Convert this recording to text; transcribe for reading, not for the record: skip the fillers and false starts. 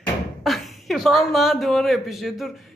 Ay, vallahi duvara yapışıyor. Dur.